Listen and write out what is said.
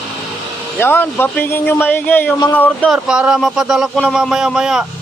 Yan, bapingin nyo maigi yung mga order para mapadala ko na mamaya-maya.